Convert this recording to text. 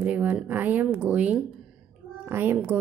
Everyone, I am going.